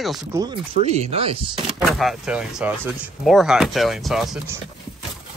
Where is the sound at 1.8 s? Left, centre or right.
Centre.